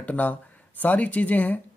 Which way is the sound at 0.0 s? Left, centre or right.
Left.